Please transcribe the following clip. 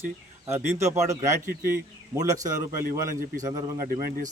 దీంతో పాటు గ్రాట్యుటీ 3 లక్షల రూపాయలు ఇవ్వాలని చెప్పి ఈ సందర్భంగా డిమాండ్ చేస్తున్నాం.